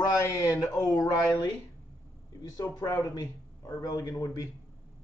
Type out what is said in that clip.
Ryan O'Reilly. He'd be so proud of me. Arv Elegant would be.